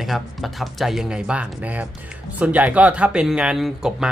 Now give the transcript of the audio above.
นะครับประทับใจยังไงบ้างนะครับ ส่วนใหญ่ก็ถ้าเป็นงานกบมา